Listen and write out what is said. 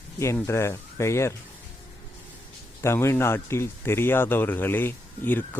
என்ற பெயர் தமிழ்நாட்டில் தெரியாதவர்களே இருக்க.